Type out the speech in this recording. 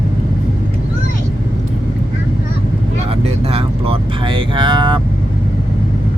หลานเดินทางปลอดภัยครับ